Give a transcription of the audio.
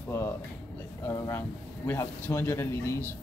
Around we have 200 LEDs.